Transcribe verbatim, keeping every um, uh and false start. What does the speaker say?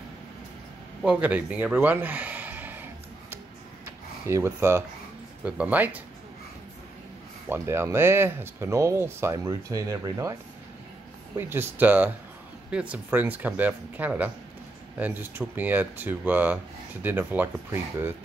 Well, good evening, everyone. Here with, uh, with my mate. One down there, as per normal, same routine every night. We just, uh, we had some friends come down from Canada and just took me out to, uh, to dinner for like a pre-birthday.